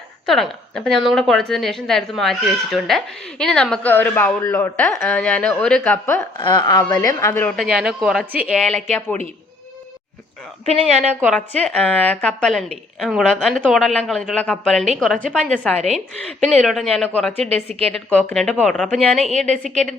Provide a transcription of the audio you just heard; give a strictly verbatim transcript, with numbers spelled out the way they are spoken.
തുടങ്ങാം. അപ്പോൾ ഞാൻ ഒന്നും കൂടെ കുഴച്ചതിന് ശേഷം ഇതെടുത്ത് മാറ്റി വെച്ചിട്ടുണ്ട്. ഇനി നമുക്ക് ഒരു ബൗളിലോട്ട് ഞാൻ ഒരു കപ്പ് അവലും അതിലോട്ട് ഞാൻ കുറച്ച് ഏലക്ക പൊടിയും പിന്നെ ഞാൻ കുറച്ച് കപ്പലണ്ടി കൂടെ, അതിന്റെ തോടെല്ലാം കളഞ്ഞിട്ടുള്ള കപ്പലണ്ടി, കുറച്ച് പഞ്ചസാരയും പിന്നെ ഇതിലോട്ട് ഞാൻ കുറച്ച് desiccated coconut powder. അപ്പോൾ ഞാൻ ഈ ഡെസിക്കേറ്റഡ്